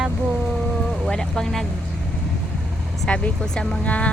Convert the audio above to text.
Labo, wala pang nag... Sabi ko sa mga